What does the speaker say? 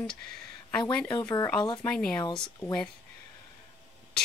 I went over all of my nails with